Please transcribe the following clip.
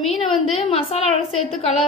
மீனை வந்து மசாலாவோட சேர்த்து கலர்.